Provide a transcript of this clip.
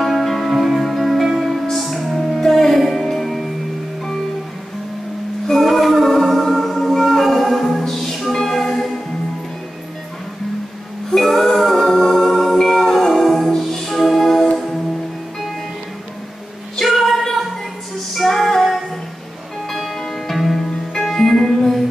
Mistake. Ooh, wash away. Ooh, wash away. You have nothing to say. You make.